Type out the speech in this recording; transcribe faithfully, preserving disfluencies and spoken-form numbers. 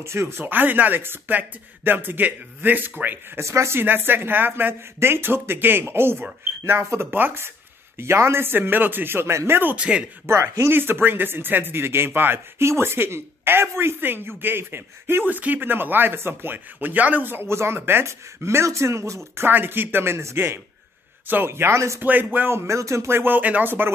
Too. So I did not expect them to get this great, especially in that second half, man. They took the game over. Now for the Bucks, Giannis and Middleton showed, man, Middleton, bruh, he needs to bring this intensity to game five. He was hitting everything you gave him. He was keeping them alive at some point. When Giannis was on the bench, Middleton was trying to keep them in this game. So Giannis played well, Middleton played well, and also, by the way,